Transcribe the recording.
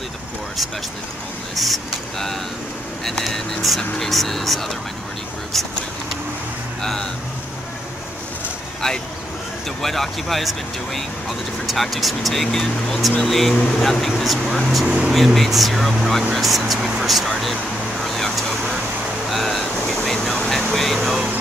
The poor, especially the homeless, and then in some cases other minority groups and women. What Occupy has been doing, all the different tactics we've taken, ultimately nothing has worked. We have made zero progress since we first started in early October. We've made no headway, no